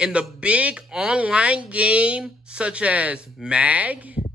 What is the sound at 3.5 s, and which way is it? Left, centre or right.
Speech, right.